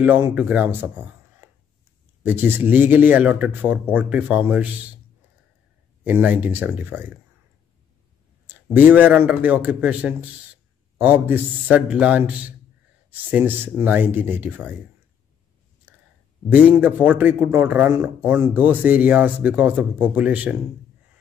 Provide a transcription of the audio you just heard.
Belong to Gram Sabha, which is legally allotted for poultry farmers in 1975. We were under the occupations of the said land since 1985. Being the poultry could not run on those areas because of the population,